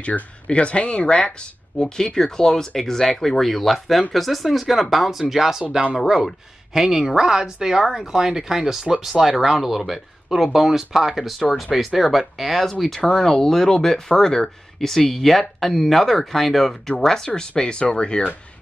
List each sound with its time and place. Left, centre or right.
0.0 s speech: left